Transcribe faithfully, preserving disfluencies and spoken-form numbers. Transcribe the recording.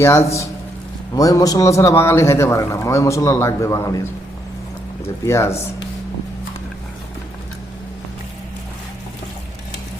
পেঁয়াজ, ময় মশলা ছাড়া বাঙালি খাইতে পারে না, ময় মশলা লাগবে বাঙালির। এই যে পেঁয়াজ।